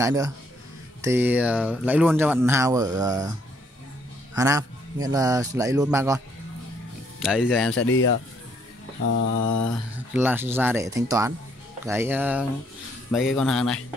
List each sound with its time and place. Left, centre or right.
0.0 s speech: centre
4.4 s speech: centre
7.7 s speech: left
9.4 s mantra: left
10.1 s speech: centre